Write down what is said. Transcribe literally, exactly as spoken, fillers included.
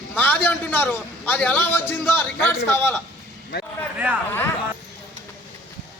మాది అంటున్నారు. అది ఎలా వచ్చిందో ఆ రికార్డ్స్ కావాలా?